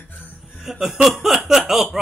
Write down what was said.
What the hell?